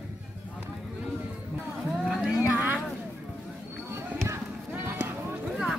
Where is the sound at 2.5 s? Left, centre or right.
Right.